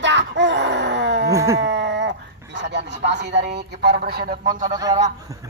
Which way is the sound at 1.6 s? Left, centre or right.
Right.